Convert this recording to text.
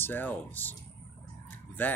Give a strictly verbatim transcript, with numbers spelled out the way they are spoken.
Themselves. That.